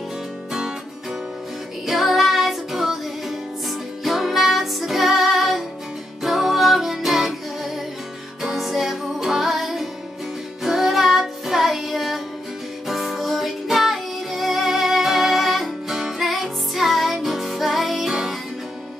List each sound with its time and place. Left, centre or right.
0.5 s music: centre
1.9 s music: centre